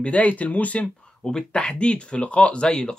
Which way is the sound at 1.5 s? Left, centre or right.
Left.